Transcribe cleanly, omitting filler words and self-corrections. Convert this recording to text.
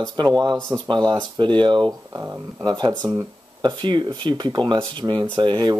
It's been a while since my last video, and I've had a few people message me and say, hey,